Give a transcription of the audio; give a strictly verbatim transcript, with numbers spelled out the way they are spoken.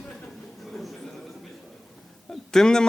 Тим не